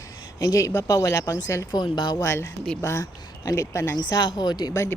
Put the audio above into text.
And yung iba pa wala pang cellphone, bawal, 'di ba? Ang liit pa ng sahod, yung iba hindi.